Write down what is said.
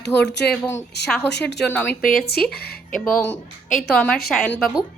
ধৈর্য এবং সাহসের জন্য আমি পেরেছি। এবং এই তো আমার সায়নবাবু।